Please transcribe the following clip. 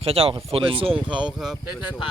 เขาเจ้าฝุ่น ไปส่งเขาครับ ไปส่ง